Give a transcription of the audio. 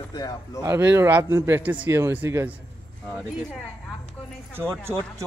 और फिर रात में प्रैक्टिस किए हूँ इसी का। हाँ देखिए, चोट चोट।